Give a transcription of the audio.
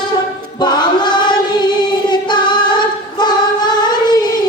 বাঙালির কাজ বাঙালি।